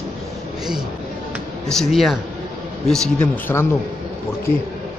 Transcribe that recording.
Hey, ese día voy a seguir demostrando por qué.